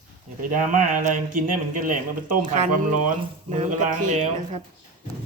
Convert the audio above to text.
อย่าไปดราม่าอะไรมันกินได้เหมือนกันแหละมันไปต้มผ่านความร้อนมือก็ล้างแล้ว นะครับ